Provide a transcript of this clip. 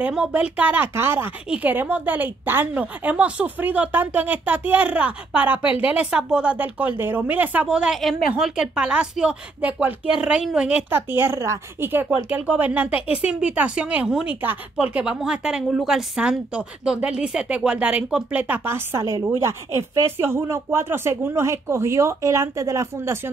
Queremos ver cara a cara y queremos deleitarnos. Hemos sufrido tanto en esta tierra para perder esas bodas del Cordero. Mire, esa boda es mejor que el palacio de cualquier reino en esta tierra y que cualquier gobernante. Esa invitación es única porque vamos a estar en un lugar santo donde Él dice, te guardaré en completa paz. Aleluya. Efesios 1:4, según nos escogió Él antes de la fundación.